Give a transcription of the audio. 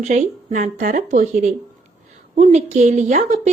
நான் தரப்போகிறேன். உன்னை கேலியாக.